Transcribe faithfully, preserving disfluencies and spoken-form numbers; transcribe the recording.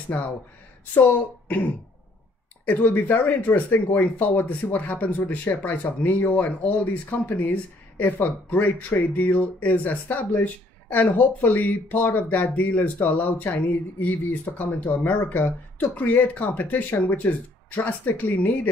Now. So it will be very interesting going forward to see what happens with the share price of N I O and all these companies if a great trade deal is established. And hopefully part of that deal is to allow Chinese E Vs to come into America to create competition, which is drastically needed.